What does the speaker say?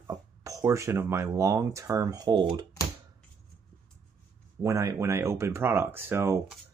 a portion of my long-term hold when I open products. So